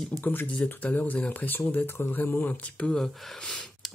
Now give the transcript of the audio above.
Ou comme je disais tout à l'heure, vous avez l'impression d'être vraiment un petit peu